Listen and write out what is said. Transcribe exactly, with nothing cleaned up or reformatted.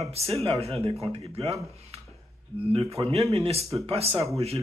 C'est l'argent des contribuables. Le Premier ministre ne peut pas s'arroger.